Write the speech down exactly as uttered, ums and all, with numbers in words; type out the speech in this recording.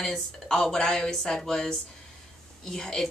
Is uh, what I always said was, you, it.